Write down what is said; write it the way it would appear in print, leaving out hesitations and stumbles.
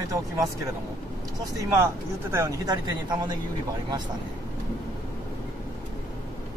ておきますけれども、そして今言ってたように左手に玉ねぎ売り場ありましたね。